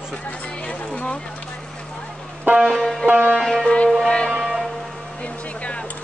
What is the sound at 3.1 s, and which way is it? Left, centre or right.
Music, right.